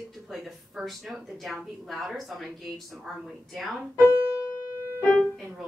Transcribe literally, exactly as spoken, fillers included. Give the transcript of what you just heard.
To play the first note, the downbeat, louder, so I'm gonna engage some arm weight down and roll.